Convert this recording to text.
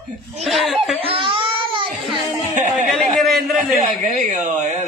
Ang galing ni Renren eh. Ang galing, oh. Ayan.